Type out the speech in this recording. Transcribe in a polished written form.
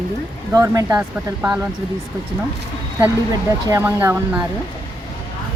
Government hospital పాల్వంచకు తీసుకొచ్చినాం. తల్లి బిడ్డ క్షేమంగా ఉన్నారు.